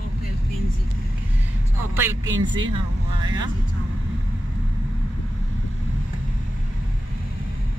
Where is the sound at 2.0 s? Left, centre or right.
Centre.